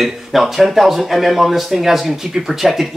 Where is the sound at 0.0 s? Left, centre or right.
Centre.